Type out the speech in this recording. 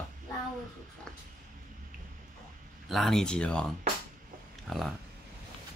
拉我起床。拉你起床，好啦。